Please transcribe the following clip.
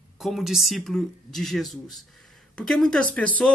Como discípulo de Jesus. Porque muitas pessoas